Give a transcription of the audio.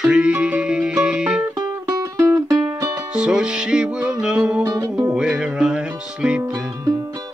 Tree, so she will know where I am sleeping.